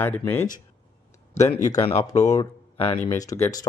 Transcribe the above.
Add image. Then you can upload an image to get started.